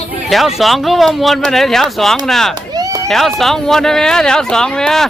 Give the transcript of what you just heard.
แถวสองคือว่ามวนไปไหนแถวสองนะแถวสองมวนได้ไหมแถวสองไหม